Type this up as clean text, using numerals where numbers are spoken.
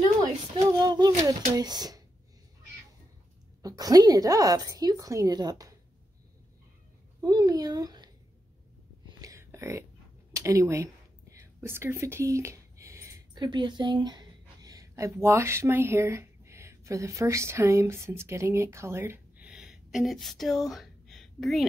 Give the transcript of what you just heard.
No, I spilled all over the place. Well, clean it up. You clean it up. Oh, meow. All right. Anyway, whisker fatigue could be a thing. I've washed my hair for the first time since getting it colored, and it's still green.